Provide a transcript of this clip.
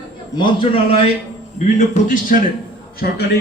মন্ত্রণালয়, বিভিন্ন প্রতিষ্ঠানের সরকারি।